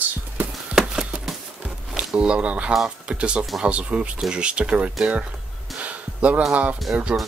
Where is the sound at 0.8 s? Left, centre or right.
Centre.